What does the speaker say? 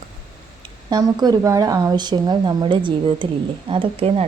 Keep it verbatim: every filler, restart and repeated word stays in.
നമുക്ക് ഒരുപാട് ആവശ്യങ്ങൾ നമ്മുടെ ജീവിതത്തിലില്ലേ? അതൊക്കെ.